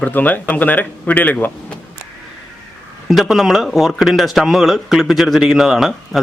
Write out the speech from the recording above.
നമുക്ക് നേരെ വീഡിയോയിലേക്ക് പോകാം. ഇതിപ്പോൾ നമ്മൾ ഓർക്കിഡിൻ്റെ സ്റ്റമ്മുകൾ കിളിപ്പിച്ചെടുത്തിരിക്കുന്നതാണ്.